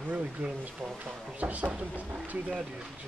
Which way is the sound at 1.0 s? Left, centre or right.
Right.